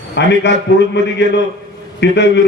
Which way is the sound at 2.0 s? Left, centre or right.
Left.